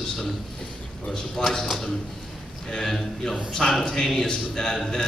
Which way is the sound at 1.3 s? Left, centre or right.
Centre.